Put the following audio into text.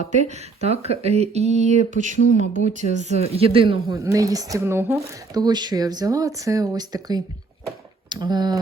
Так, і почну, мабуть, з єдиного неїстівного, того, що я взяла, це ось такий.